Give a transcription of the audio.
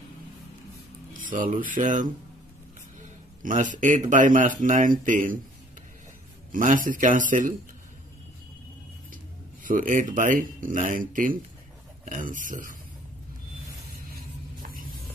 Solution: minus 8 by minus 19, minus is cancelled, so 8 by 19 answer.